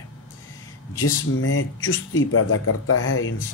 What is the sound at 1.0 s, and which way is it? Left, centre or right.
Speech, left.